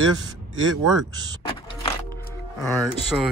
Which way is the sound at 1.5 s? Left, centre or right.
Centre.